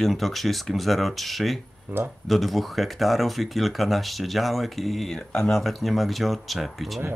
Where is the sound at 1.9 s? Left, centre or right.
Right.